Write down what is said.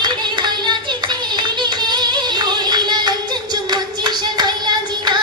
മൈലാഞ്ചി ചേലിലേ. അഞ്ചഞ്ചും മൊഞ്ചീശ മൈലാഞ്ചി.